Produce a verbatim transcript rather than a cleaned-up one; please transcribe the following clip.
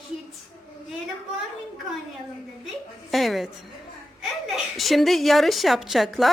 Hiç. Diyelim bowling oynayalım dedik. Evet. Öyle. Şimdi yarış yapacaklar.